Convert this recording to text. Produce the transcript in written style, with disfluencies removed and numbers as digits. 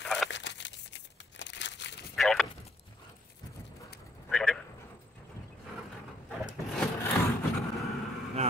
Now,